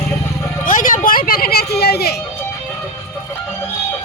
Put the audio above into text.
ওই যে বড় প্যাকেট আছে, ওই যে।